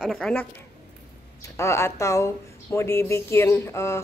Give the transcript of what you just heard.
Anak-anak atau mau dibikin.